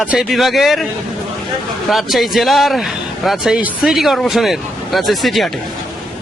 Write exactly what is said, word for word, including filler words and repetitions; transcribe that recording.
রাজশাহী বিভাগের রাজশাহী জেলার রাজশাহী সিটি কর্পোরেশনের রাজশাহী সিটি হাটে।